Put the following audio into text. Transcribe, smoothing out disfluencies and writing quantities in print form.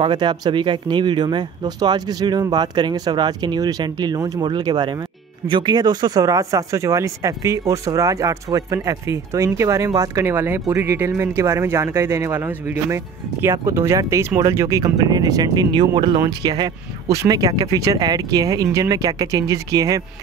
स्वागत है आप सभी का एक नई वीडियो में। दोस्तों आज की इस वीडियो में बात करेंगे स्वराज के new recently launch model के बारे में, जो कि है दोस्तों स्वराज 744 FE और स्वराज 855 FE। तो इनके बारे में बात करने वाले हैं, पूरी डिटेल में इनके बारे में जानकारी देने वाला हूं इस वीडियो में कि आपको 2023 मॉडल जो कि कंपनी ने recently new model launch किया है उसमें क्या क्या फीचर ऐड किए हैं, इंजन में क्या क्या चेंजेस किए हैं।